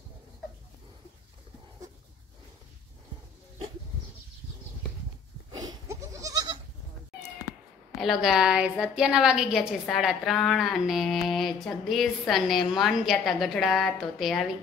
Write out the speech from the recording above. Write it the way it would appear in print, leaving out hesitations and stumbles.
Hello guys, અત્યારના વાગી ગયા છે 3:30 અને જગદીશ અને મન ગયા હતા ગઢડા, તો તે આવી.